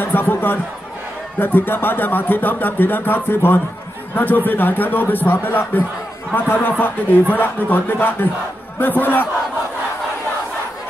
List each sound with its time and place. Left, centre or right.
0.0 s speech: left